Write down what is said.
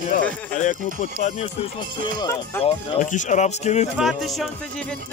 Ale jak mu podpadniesz, to już masz przejebane. Jakieś arabskie rytmy. 2019.